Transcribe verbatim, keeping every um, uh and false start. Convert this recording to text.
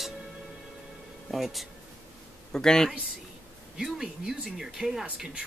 Wait. We're gonna. I see. You mean using your chaos control.